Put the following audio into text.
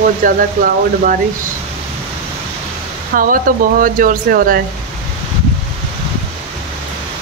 बहुत ज़्यादा क्लाउड, बारिश, हवा तो बहुत ज़ोर से हो रहा है।